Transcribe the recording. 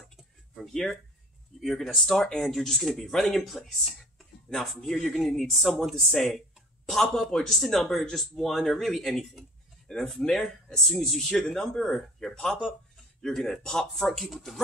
From here, you're gonna start and you're just gonna be running in place. Now from here, you're gonna need someone to say pop up or just a number, just one, or really anything. And then from there, as soon as you hear the number or your pop up, you're gonna pop front kick with the